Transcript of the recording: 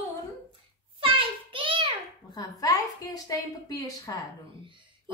Doen. 5 keer. We gaan 5 keer steen, papier, schaar doen.